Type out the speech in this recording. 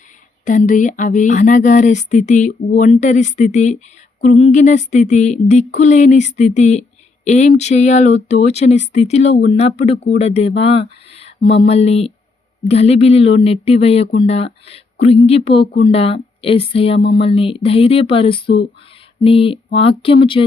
తండ్రి, అవి అణగారే స్థితి, ఒంటరి స్థితి, కృంగిన స్థితి, దిక్కులేని స్థితి, ఏం చేయాలో తోచని స్థితిలో ఉన్నప్పుడు కూడా దేవా, మమ్మల్ని గలిబిలిలో నెట్టివేయకుండా, కృంగిపోకుండా యేసయ్య మమ్మల్ని ధైర్యపరుస్తూ నీ వాక్యము.